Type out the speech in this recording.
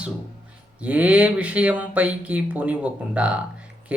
ఏ విషయంపైకి పోనివ్వకుండా.